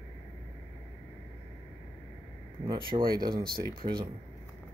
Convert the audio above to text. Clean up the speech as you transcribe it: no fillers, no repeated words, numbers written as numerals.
I'm not sure why he doesn't say Prizm.